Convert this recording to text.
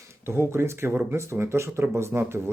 Того українське виробництво не те, що треба знати в